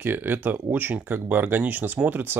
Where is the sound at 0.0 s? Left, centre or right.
Right.